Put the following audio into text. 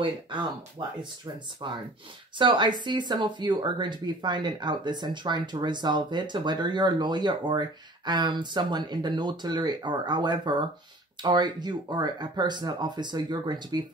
What is transpiring. So I see some of you are going to be finding out this and trying to resolve it, whether you're a lawyer or someone in the notary or however, or you are a personal officer, you're going to be